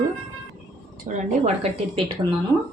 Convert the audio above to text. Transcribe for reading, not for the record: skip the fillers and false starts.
చూడండి, వడకట్టేది పెట్టుకున్నాను.